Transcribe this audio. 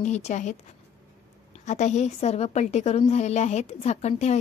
घ्यायचे आहेत. आता हे सर्व पलटी करून झालेले आहेत. झाकण ठेवायचे.